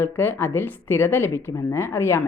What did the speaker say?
അതിൽ സ്ഥിരത ലഭിക്കുമെന്ന് അറിയാമല്ലോ.